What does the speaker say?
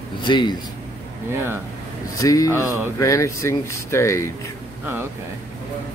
Z's. Yeah. Z's Oh, okay. Vanishing Stage. Oh, okay.